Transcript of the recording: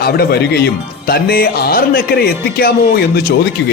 അവിടെ വരികയും തന്നെ ആറിനക്കരെ എത്തിക്കാമോ എന്ന് ചോദിക്കുകയും.